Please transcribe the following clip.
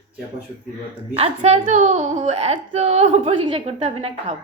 চেপা শুটকির ভর্তা। আচ্ছা, এত এত প্রশংসা করতে হবে না, খাও।